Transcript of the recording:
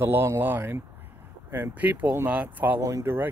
The long line and people not following directions.